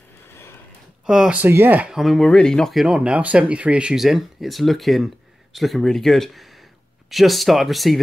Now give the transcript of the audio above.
So yeah, I mean, we're really knocking on now. 73 issues in. It's looking really good. Just started receiving